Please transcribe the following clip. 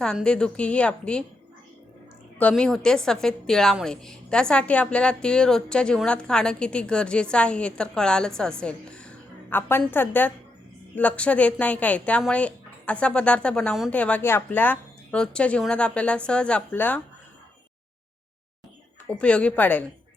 सांधेदुखीही आपली कमी होते सफेद तिळामुळे. त्यासाठी आपल्याला तीळ रोजच्या जीवनात खाणं किती गरजेचं आहे हे तर कळालंच असेल. आपण सध्या लक्ष देत नाही काय, त्यामुळे असा पदार्थ बनवून ठेवा की आपल्या रोजच्या जीवनात आपल्याला सहज आपलं उपयोगी पडेल.